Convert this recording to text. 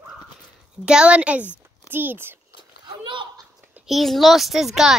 Dylan is dead. I'm not. He's lost his gun.